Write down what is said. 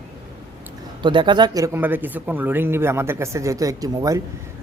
তো দেখা যাক, এরকমভাবে কিছুক্ষণ লোডিং নেবে আমাদের কাছে, যেহেতু একটি মোবাইল।